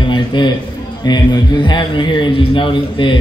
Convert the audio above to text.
Like that. And just having them here and just notice that.